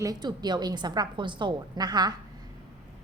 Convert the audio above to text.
ล็กๆ จุดเดียวเองสำหรับคนโสดนะคะ